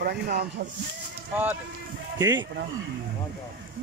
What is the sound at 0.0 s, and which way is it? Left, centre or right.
Speech, right.